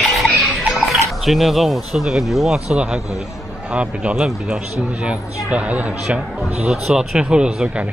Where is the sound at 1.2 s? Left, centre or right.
Centre.